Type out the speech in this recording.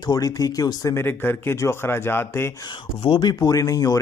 थोड़ी थी कि उससे मेरे घर के जो अखराजात थे वो भी पूरे नहीं हो।